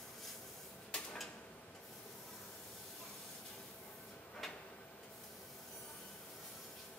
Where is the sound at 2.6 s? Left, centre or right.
Centre.